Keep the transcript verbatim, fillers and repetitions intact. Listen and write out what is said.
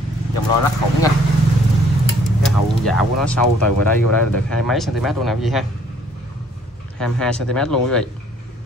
Dòng loa rất khủng nha. Cái hậu dạo của nó sâu từ ngoài đây vào đây là được hai mấy cm luôn nè quý vị ha, hai mươi hai xăng ti mét luôn quý vị.